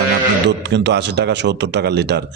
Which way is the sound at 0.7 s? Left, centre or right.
Right.